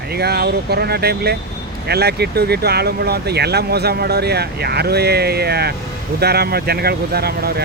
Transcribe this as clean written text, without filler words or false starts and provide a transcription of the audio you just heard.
ಈಗ ಅವರು corona timely ಎಲ್ಲ ಕಿಟ್ಟು ಗಿಟ್ಟು ಆಳು ಮುಳು ಅಂತ ಎಲ್ಲ ಮೋಸ ಮಾಡೋರು. ಯಾರೂ ಉದ್ಧಾರ ಮಾಡಿ ಜನಗಳಿಗೆ ಉದ್ಧಾರ ಮಾಡೋರು.